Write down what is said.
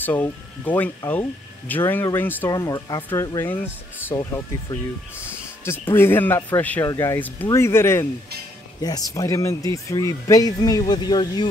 So going out during a rainstorm or after it rains, so healthy for you. Just breathe in that fresh air, guys. Breathe it in. Yes, vitamin D3. Bathe me with your